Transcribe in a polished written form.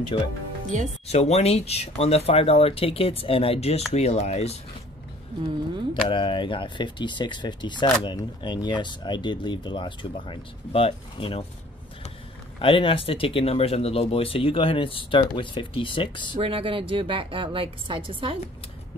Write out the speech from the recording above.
Into it. Yes. So one each on the $5 tickets, and I just realized that I got 56, 57, and yes, I did leave the last two behind. But, you know, I didn't ask the ticket numbers on the lowboy, so you go ahead and start with 56. We're not going to do back like side to side?